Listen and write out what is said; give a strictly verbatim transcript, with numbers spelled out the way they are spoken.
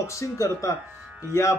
Boxing करता या.